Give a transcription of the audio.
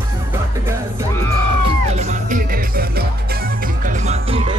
Dot ग सविता, चिखल माती ढेकलं, चिखल माती.